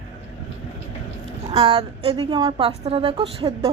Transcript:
আর এদিকে আমার পাস্তাটা দেখো সেদ্ধ।